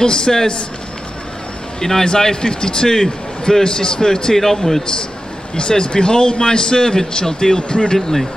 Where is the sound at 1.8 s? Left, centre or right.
Centre.